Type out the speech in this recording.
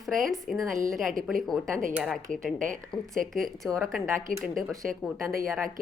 Friends, ഇന്ന് നല്ലൊരു അടിപൊളി കൂട്ടാൻ തയ്യാറാക്കിയിട്ടുണ്ട്. ഉച്ചയ്ക്ക് ചോറൊക്കെ ഉണ്ടാക്കിയിട്ടുണ്ട്, പക്ഷേ കൂട്ടാൻ തയ്യാറാക്കി.